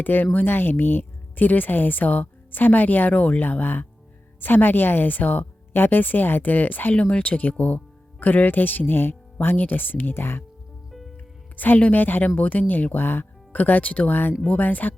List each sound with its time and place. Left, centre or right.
0.0 s speech: left
3.6 s speech: left
6.9 s speech: left
8.2 s speech: left
11.5 s speech: left